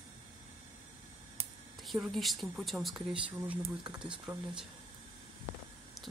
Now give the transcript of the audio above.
Это хирургическим путем, скорее всего, нужно будет как-то исправлять.